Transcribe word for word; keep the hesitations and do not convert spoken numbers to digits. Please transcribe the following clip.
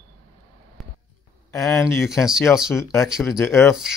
And you can see also actually the earth.